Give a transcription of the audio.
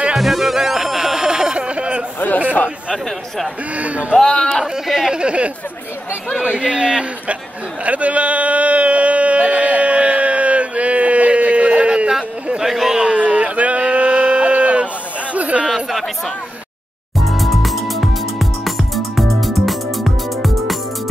ありがとうございます。ありがとうございました。ありがとうございました。あー、すげえ。すげえ。ありがとうございます。最高。ありがとうございます。さあ、セラピスト。